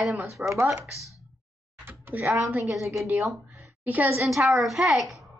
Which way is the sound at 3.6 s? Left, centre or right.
Right.